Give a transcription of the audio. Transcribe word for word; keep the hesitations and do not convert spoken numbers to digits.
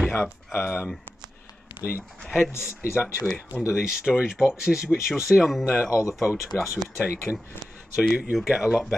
We have um, the heads is actually under these storage boxes, which you'll see on uh, all the photographs we've taken, so you, you'll get a lot better.